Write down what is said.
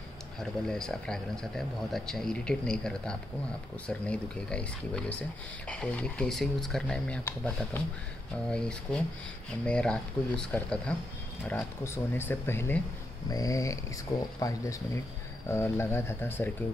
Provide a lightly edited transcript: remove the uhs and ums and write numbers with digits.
Herbal ऐसा फ्रैगरेंस आता है, बहुत अच्छा, इरिटेट नहीं करता आपको, आपको सर नहीं दुखेगा इसकी वजह से। तो ये कैसे यूज़ करना है मैं आपको बताता हूँ। इसको मैं रात को यूज़ करता था। रात को सोने से पहले मैं इसको 5-10 मिनट लगाता था सर के।